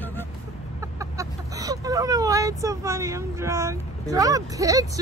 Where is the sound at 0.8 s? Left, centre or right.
Centre.